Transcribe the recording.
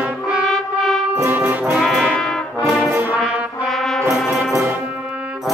(no speech)